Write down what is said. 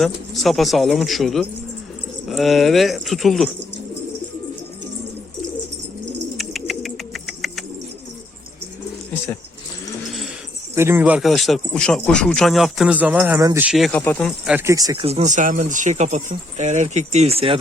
Sapasağlam uçuyordu. Ve tutuldu. Neyse. Dediğim gibi arkadaşlar, kuşu uçan yaptığınız zaman hemen dişiye kapatın. Erkekse, kızgınsa hemen dişiye kapatın. Eğer erkek değilse ya